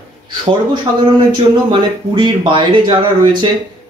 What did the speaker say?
সর্বসাধারণের জন্য, মানে পুরীর বাইরে যারা রয়েছে।